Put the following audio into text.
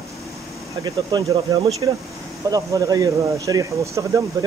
حقت الطنجرة فيها مشكلة، فالأفضل يغير شريحة مستخدم.